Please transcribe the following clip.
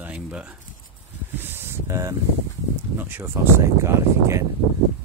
Same, but I'm not sure if I'll save garlic again.